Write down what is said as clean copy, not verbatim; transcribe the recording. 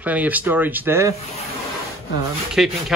Plenty of storage there. Keeping